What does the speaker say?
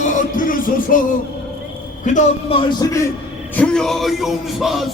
들으소서. 그 다음 말씀이 주여 용서하소서.